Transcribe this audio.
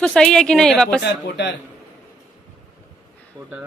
तो सही है कि नहीं वापस? Porter.